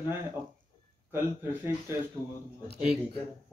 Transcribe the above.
ना, अब कल फिर से एक टेस्ट होगा तुम्हारा। एक। ठीक है।